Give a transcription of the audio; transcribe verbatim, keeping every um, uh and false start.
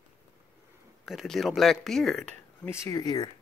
Got a little black beard. Let me see your ear.